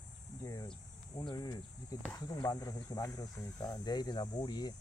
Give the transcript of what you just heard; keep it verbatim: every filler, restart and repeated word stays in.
이제 오늘 이렇게 두둑 만들어서 이렇게 만들었으니까 내일이나 모레.